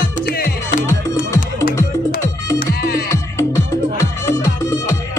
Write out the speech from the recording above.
হচ্ছে।